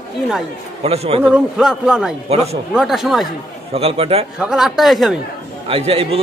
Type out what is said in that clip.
কি নাই, কটার সময়? কোনো রুম খোলা খোলা নাই। কটার সময়? 9টার সময় আসি। সকাল কয়টা? সকাল 8টায় আসি আমি। আইসা এই।